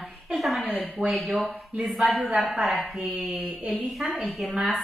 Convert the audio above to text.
El tamaño del cuello, les va a ayudar para que elijan el que más